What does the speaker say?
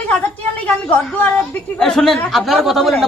হাজার টাকা লেগে আমি ঘর দুয়ার বিক্রি করে। শোনেন, আপনারা কথা বলেন না।